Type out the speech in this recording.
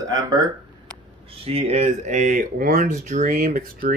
Ember. She is a Orange Dream Extreme.